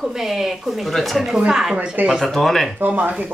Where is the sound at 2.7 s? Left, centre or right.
Right.